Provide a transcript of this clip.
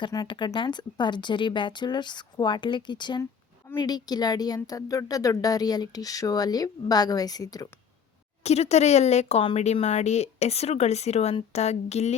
Karnataka dance, Bharjari bachelors, Kwatle kitchen, comedy Khiladi ಅಂತ ದೊಡ್ಡ ದೊಡ್ಡ ರಿಯಾಲಿಟಿ ಶೋ ಅಲ್ಲಿ ಭಾಗವಹಿಸಿದರು. ಕಿರುತೆರೆಯಲ್ಲೇ ಕಾಮಿಡಿ ಮಾಡಿ ಹೆಸರು ಗಳಿಸಿರುವಂಥ ಗಿಲ್ಲಿ.